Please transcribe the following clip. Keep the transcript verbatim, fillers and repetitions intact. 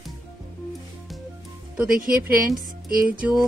तो देखिए फ्रेंड्स, ये जो